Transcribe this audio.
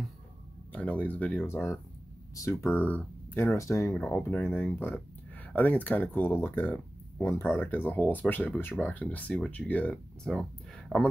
I know these videos aren't super interesting, we don't open anything, but I think it's kind of cool to look at one product as a whole, especially a booster box, and just see what you get. So I'm